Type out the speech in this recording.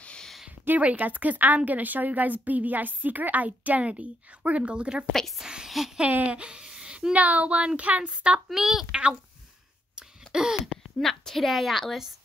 Get ready, guys, because I'm going to show you guys BBI's secret identity. We're going to go look at her face. No one can stop me. Ow. Ugh, not today, Atlas.